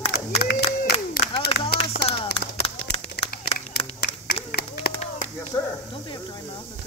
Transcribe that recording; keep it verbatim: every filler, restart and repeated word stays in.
That was awesome. Yes, sir. Don't they have dry mouth?